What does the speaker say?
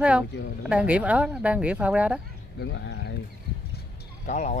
Thấy không? Chưa, đang nghỉ đó, đang nghỉ phao ra đó. Đứng lại. Có lâu.